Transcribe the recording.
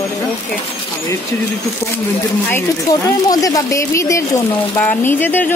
ওকে। আর এর চেয়ে যদি একটু কম রেঞ্জের মধ্যে আর একটু ছোটর মধ্যে বা বেবিদের জন্য বা নিজেদের জন্য।